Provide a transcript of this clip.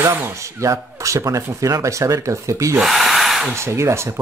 Damos, ya se pone a funcionar, vais a ver que el cepillo enseguida se pone.